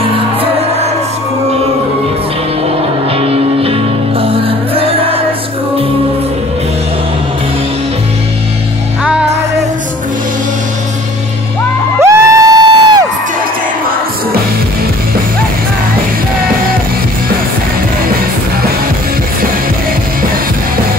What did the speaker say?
Alles gut. Oder wird alles gut? Alles gut.